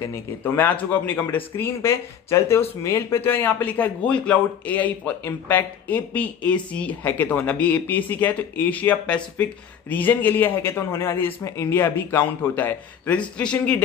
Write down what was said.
करने के। तो मैं आ चुका हूँ अपनी कंप्यूटर स्क्रीन पे, चलते उस मेल पे। तो यार यहाँ पे लिखा है Google Cloud AI for Impact APAC hackathon। अभी APAC क्या है, तो Asia Pacific region के लिए हैकेथॉन होने वाली है, जिसमें इंडिया भी काउंट होता है। रजिस्ट्रेशन की